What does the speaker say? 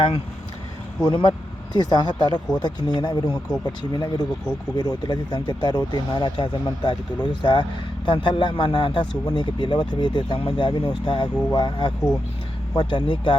Purimaṃ disaṃ dhataraṭṭho, dakkhiṇena virūḷhako, pacchimena virūpakkho, kuvero uttaraṃ disaṃ. Cattāro te mahārājā samantā caturo disā, daddallamānā aṭṭhaṃsu vane kāpilavatthave. Tesaṃ māyāvino dāsā āgū vañcanikā